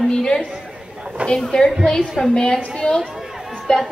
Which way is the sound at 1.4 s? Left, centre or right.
Centre.